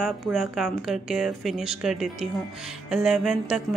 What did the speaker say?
पूरा काम करके फिनिश कर देती हूँ। 11 तक।